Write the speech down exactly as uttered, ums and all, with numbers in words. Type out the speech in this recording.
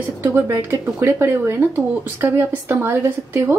सकते हो अगर ब्रेड के टुकड़े पड़े हुए हैं ना तो उसका भी आप इस्तेमाल कर सकते हो।